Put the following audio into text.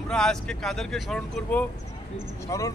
আমরা আজকে কাদেরকে স্মরণ করব? স্মরণ।